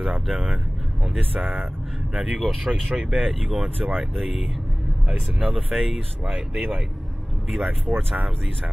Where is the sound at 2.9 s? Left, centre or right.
Right.